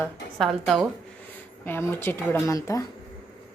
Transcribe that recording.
ಸಾಲ್ತಾವು. ಮುಚ್ಚಿಟ್ಬಿಡಮಂತ.